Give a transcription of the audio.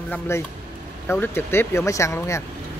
5 ly, đấu đích trực tiếp vô máy xăng luôn nha.